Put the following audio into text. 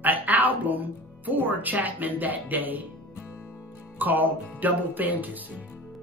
An album for Chapman that day called Double Fantasy.